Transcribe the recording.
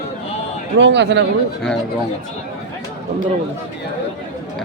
রং আছে না গরু? হ্যাঁ, রং আছে। দাম দর বলো।